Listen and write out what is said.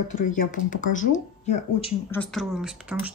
Которые я вам покажу. Я очень расстроилась, потому что